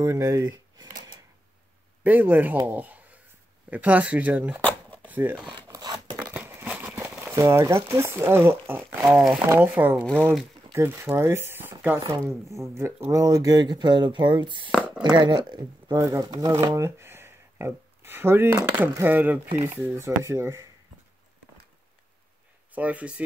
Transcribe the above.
Doing a Beyblade haul, a Plastigen. See it. So I got this haul for a real good price. Got some really good competitive parts. I got another one. Pretty competitive pieces right here. So if you see.